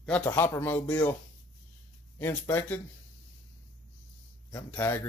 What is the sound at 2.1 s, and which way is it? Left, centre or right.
Speech, centre.